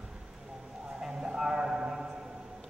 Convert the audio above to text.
And our landscape.